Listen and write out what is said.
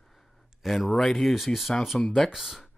And right here you see Samsung DeX.